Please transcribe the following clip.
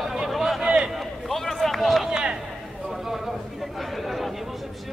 Dobra, spokojnie!